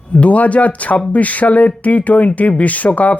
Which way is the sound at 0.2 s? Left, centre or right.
Left.